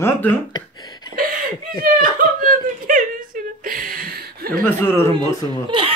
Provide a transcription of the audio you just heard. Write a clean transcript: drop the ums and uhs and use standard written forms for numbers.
Ne yaptın? Bir şey yapmadım, görüşürüz. Hemen sorarım basıma.